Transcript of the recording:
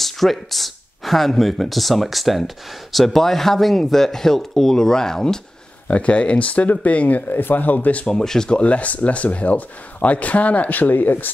Restricts hand movement to some extent. So by having the hilt all around, okay, instead of being, if I hold this one, which has got less of a hilt, I can actually